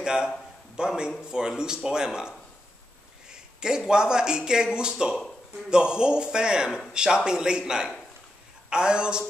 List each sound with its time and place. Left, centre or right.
0.0 s a man's voice: centre